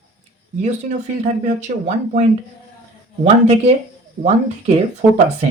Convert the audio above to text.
Eosinophil থাকবে হচ্ছে 1.1 থেকে 1 থেকে 4%।